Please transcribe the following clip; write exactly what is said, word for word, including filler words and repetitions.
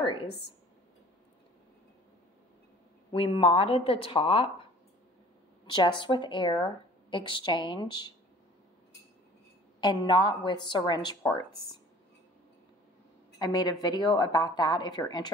We modded the top just with air exchange and not with syringe ports. I made a video about that if you're interested.